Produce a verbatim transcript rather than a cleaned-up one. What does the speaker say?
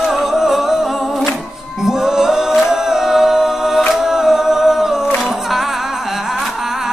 Whoa.